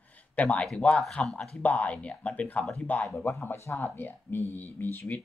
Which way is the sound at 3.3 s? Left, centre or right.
Left.